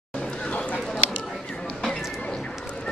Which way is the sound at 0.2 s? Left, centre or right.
Left.